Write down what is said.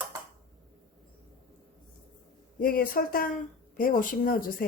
여기 설탕 150 넣어주세요.